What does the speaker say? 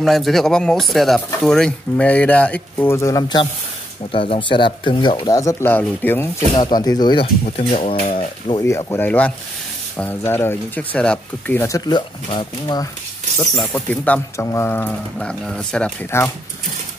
Hôm nay em giới thiệu các bác mẫu xe đạp Touring Merida Explorer 500, một dòng xe đạp thương hiệu đã rất là nổi tiếng trên toàn thế giới rồi, một thương hiệu nội địa của Đài Loan và ra đời những chiếc xe đạp cực kỳ là chất lượng và cũng rất là có tiếng tăm trong làng xe đạp thể thao.